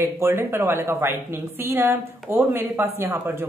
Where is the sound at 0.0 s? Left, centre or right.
Right.